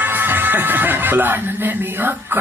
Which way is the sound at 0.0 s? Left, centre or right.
Right.